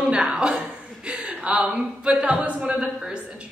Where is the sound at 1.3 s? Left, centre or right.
Centre.